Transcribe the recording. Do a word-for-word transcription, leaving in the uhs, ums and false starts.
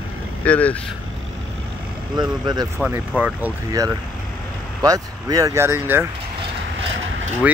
It is a little bit of funny part altogether, but we are getting there. We